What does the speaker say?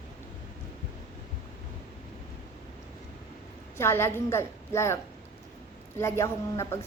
Tsaka lagi akong napag